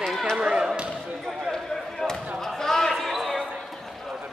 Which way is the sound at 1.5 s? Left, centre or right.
Centre.